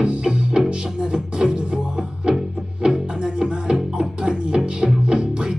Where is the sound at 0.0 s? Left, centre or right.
Right.